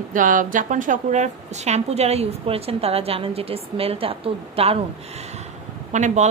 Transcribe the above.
Japan সাকুরার shampoo যারা use করেছেন তারা জানেন যেটা স্মেলটা এত দারুণ, মানে বলা।